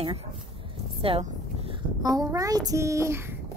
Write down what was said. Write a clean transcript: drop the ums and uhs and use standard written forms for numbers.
There. So, alrighty.